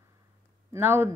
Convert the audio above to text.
Now